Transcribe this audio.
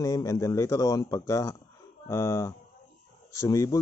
And then later on, pagka sumibol.